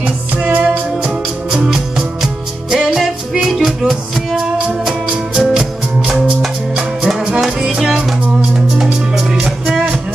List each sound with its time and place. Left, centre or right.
0.0 s music: right
1.5 s music: centre
5.3 s music: centre
7.3 s music: centre
9.1 s music: centre